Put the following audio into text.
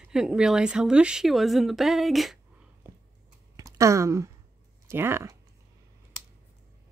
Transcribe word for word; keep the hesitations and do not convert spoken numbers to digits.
I didn't realize how loose she was in the bag. Um, yeah.